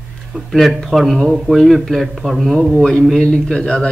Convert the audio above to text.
Platform हो, कोई भी प्लेटफॉर्म हो, वो ईमेल ही का ज़्यादा।